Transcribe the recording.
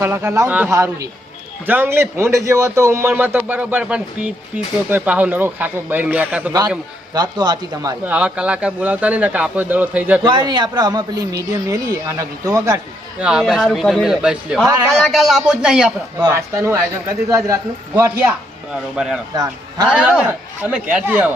કલાકાર લાવો ને તો સારું રે. જંગલી ભૂંડ જેવો તો ઉંમરમાં તો બરોબર, પણ પીતો તોય પાહો નરો ખાતો બહાર મેકા તો. વાત તો સાચી તમારી. આવા કલાકાર બોલાવતા નહીં ને કે આપણો દડો થઈ જાય. કોઈ નહીં, આપણે આમાં પેલી મીડિયમ મેલી અને ગીતો વગાડશું. હા, બસ, medium સારું કરી મેલી, બસ લ્યો. હા, કલાકાર લાવવો જ નહીં આપણે. નાસ્તાનું આયોજન કરી દીધું આજ રાતનું? ગોઠિયા. બરોબર, હેડો. દાન. હા, હેડો. અમે ઘેર જઈએ હવે.